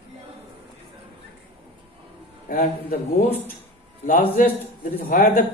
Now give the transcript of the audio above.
And the most largest, that is where the